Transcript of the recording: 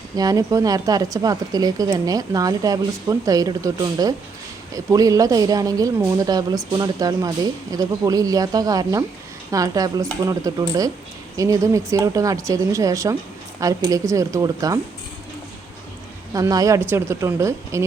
ഞാനിപ്പോൾ നേരത്തെ അരച്ച പാത്രത്തിലേക്ക് തന്നെ 4 ടേബിൾ സ്പൂൺ തൈര് എടുത്തിട്ടുണ്ട്. പുളിയുള്ള തൈരാണെങ്കിൽ 3 ടേബിൾ സ്പൂൺ എടുത്താൽ മതി. ഇതിപ്പോൾ പുളി ഇല്ലാത്ത കാരണം 4 ടേബിൾ സ്പൂൺ എടുത്തിട്ടുണ്ട്. ഇനി ഇത് മിക്സിയിലിട്ടൊന്ന് അടിച്ചതിന് ശേഷം അരപ്പിലേക്ക് ചേർത്ത് കൊടുക്കാം. നന്നായി അടിച്ചെടുത്തിട്ടുണ്ട്. ഇനി